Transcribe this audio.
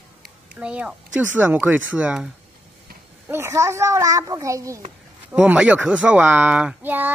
没有。就是啊，我可以吃啊。你咳嗽啦，不可以。我没有咳嗽啊。有。